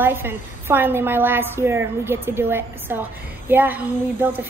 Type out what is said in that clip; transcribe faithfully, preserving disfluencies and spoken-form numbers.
Life, and finally my last year we get to do it. So yeah, we built a